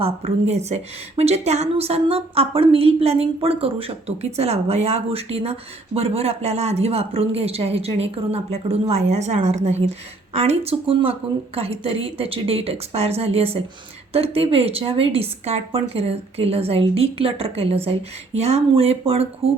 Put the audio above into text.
वापरून घ्यायचं आहे. म्हणजे त्यानुसार ना आपण मील प्लॅनिंग पण करू शकतो की चला बाबा, या गोष्टींना भरभर आपल्याला आधी वापरून घ्यायच्या आहे, जेणेकरून आपल्याकडून वाया जाणार नाहीत आणि चुकून माकून काहीतरी त्याची डेट एक्सपायर झाली असेल तर ते वेळच्या वेळी डिस्कार्ड पण केलं जाईल, डिक्लटर केलं जाईल. ह्यामुळे पण खूप.